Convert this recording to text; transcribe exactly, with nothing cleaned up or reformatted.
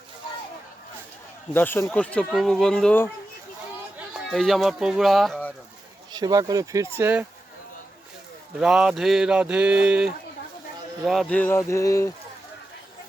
দর্শন করছো প্রভু বন্ধু। এই যে আমার প্রভুরা সেবা করে ফিরছে। রাধে রাধে, রাধে রাধে।